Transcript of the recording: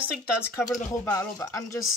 Plastic does cover the whole bottle, but I'm just